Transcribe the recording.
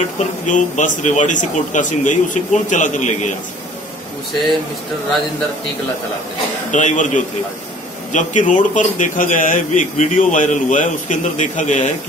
पर जो बस रेवाड़ी से कोटकासिम गई उसे कौन चला कर ले गया? उसे मिस्टर राजेंद्र टीकला चलाते हैं, ड्राइवर जो थे। जबकि रोड पर देखा गया है, एक वीडियो वायरल हुआ है, उसके अंदर देखा गया है कि।